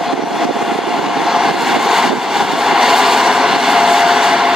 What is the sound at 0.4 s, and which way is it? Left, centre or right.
Vehicle, centre.